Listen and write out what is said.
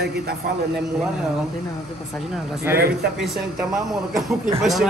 Que tá falando, não é mula não. Não tem não, não tem passagem não. O Herb tá pensando que tá mamona, daqui a pouco ele vai chegar.